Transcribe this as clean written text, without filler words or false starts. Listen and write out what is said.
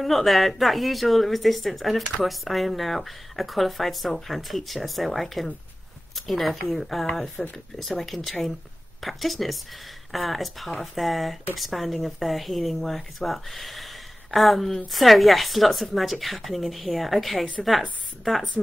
Not there, that usual resistance. And of course, I am now a qualified Soulplan teacher, so I can, you know, if you so I can train practitioners as part of their expanding of their healing work as well. So yes, lots of magic happening in here. Okay, so that's